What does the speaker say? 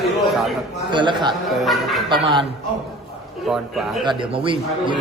สามครับ เกินแล้วขาด เกินครับผม ประมาณ ปอนด์กว่า ก็เดี๋ยวมาวิ่งยืด